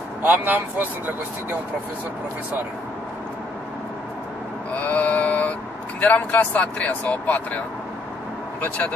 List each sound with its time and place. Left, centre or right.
0.2 s speech: right
4.7 s sheep: left
5.9 s speech: left